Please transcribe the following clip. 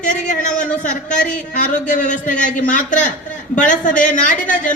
ತೆರಿಗೆ ಹಣವನ್ನು ಸರ್ಕಾರಿ ಆರೋಗ್ಯ ವ್ಯವಸ್ಥೆಗಾಗಿ ಮಾತ್ರ ಬಳಸದೆ ನಾಡಿನ.